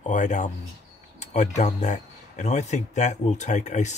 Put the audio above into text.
I'd done that. And I think that will take a